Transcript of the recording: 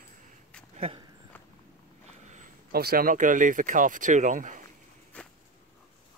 Obviously I'm not going to leave the car for too long.